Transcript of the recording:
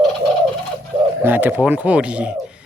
น่าจะพ้นคู่ดี